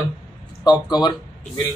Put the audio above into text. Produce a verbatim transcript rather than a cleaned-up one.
Top cover will.